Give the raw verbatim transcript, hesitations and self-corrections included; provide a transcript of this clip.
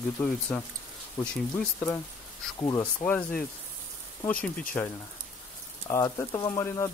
Готовится очень быстро, шкура слазит, очень печально. А от этого маринада